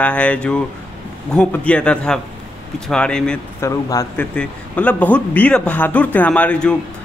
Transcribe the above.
है जो घोंप दिया जाता था पिछवाड़े में, सरऊ भागते थे। मतलब बहुत वीर बहादुर थे हमारे जो।